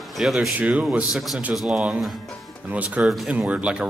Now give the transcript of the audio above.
The other shoe was 6 inches long and was curved inward like a